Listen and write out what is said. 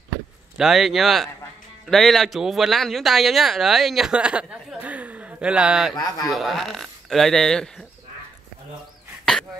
Đây anh em ạ. Đây là chủ vườn lan của chúng ta anh em nhá. Đấy anh em ạ. Đây là đây đây.